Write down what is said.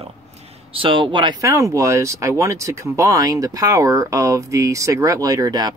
So what I found was I wanted to combine the power of the cigarette lighter adapter.